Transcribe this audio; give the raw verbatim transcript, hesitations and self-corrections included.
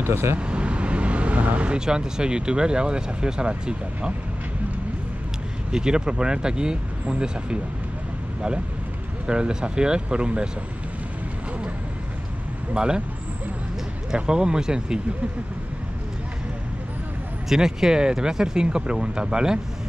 Minutos, ¿eh? Ajá. Te he dicho antes, soy youtuber y hago desafíos a las chicas, ¿no? Y quiero proponerte aquí un desafío, ¿vale? Pero el desafío es por un beso, ¿vale? El juego es muy sencillo. Tienes que... Te voy a hacer cinco preguntas, ¿vale?